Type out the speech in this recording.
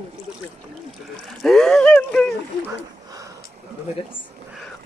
Ayan guys. Guys.